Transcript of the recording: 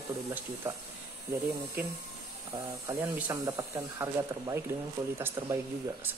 Atau 12 juta. Jadi mungkin kalian bisa mendapatkan harga terbaik dengan kualitas terbaik juga.